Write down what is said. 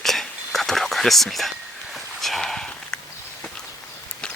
이렇게 가도록 하겠습니다. 자.